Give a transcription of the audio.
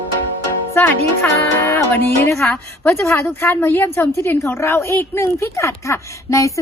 สวัสดีค่ะ วันนี้นะคะว่าจะพาทุกท่านมาเยี่ยมชมที่ดินของเราอีกหนึ่งพิกัดค่ะ ใน